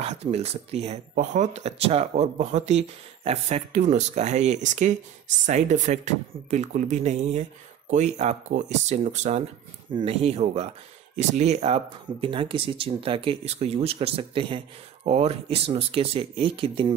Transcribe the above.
राहत मिल सकती है। बहुत अच्छा और बहुत ही इफ़ेक्टिव नुस्खा है ये। इसके साइड इफ़ेक्ट बिल्कुल भी नहीं है, कोई आपको इससे नुकसान नहीं होगा। इसलिए आप बिना किसी चिंता के इसको यूज कर सकते हैं और इस नुस्खे से एक ही दिन।